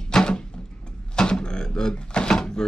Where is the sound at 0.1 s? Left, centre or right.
Left.